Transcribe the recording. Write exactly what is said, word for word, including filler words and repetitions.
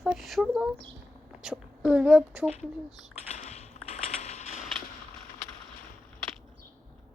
Var şurada. Çok ölüyorum, çok biliyorsun.